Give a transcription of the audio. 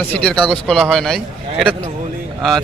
সিটের কাগজ খোলা হয় নাই এটা।